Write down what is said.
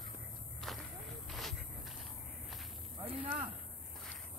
Marina.